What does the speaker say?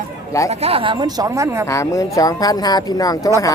หลาย ราคา52,000ครับ 52,000หาพี่น้องโทรหา